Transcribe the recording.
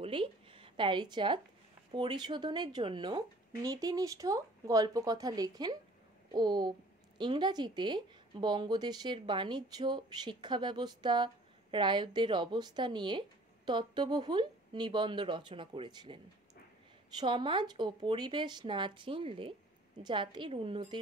বলি প্যারীচাঁদ পরিশোধনের জন্য নীতিনিষ্ঠ গল্পকথা লেখেন ও ইংরাজিতে বঙ্গদেশের বাণিজ্য, শিক্ষা ব্যবস্থা, রায়তদের অবস্থা নিয়ে তত্ত্ববহুল নিবন্ধ রচনা করেছিলেন। সমাজ ও পরিবেশ না চিনলে জাতির উন্নতির।